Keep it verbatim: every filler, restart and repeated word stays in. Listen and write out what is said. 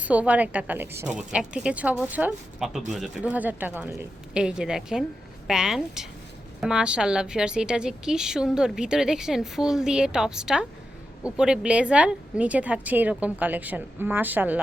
Sober একটা collection, ছ বছর। এক থেকে ছ বছর, মাত্র দু হাজার টাকা। দু হাজার টাকা অনলি। এই যে দেখেন প্যান্ট, মাশাআল্লাহ ভিউয়ার্স, এটা যে কি সুন্দর। ভিতরে দেখছেন ফুল দিয়ে টপসটা, উপরে ব্লেজার, নিচে থাকছে এরকম কালেকশন, মাশাআল্লাহ।